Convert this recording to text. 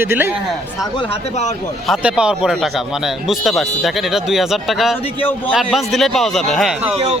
দিলেই। হ্যাঁ, ছাগল হাতে পাওয়ার পর। হাতে পাওয়ার পরে টাকা, মানে বুঝতে পারছি। দেখেন, এটা 2000 টাকা যদি কেউ বলে- অ্যাডভান্স দিলেই পাওয়া যাবে। হ্যাঁ। যদি কেউ।